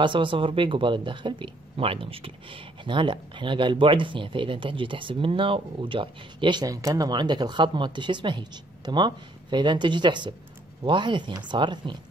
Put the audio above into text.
0 0 B قبل تدخل B، ما عندنا مشكلة. هنا لا، هنا قال بعد 2، فإذا تجي تحسب منه وجاي. ليش؟ لأن كان ما عندك الخط مالته شو اسمه هيك، تمام؟ فإذا تجي تحسب 1 2 صار 2.